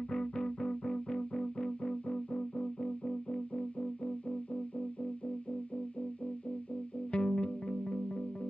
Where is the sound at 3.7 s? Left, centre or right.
Left.